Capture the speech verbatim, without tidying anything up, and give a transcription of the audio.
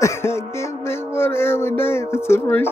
Get big money every day. It's a free.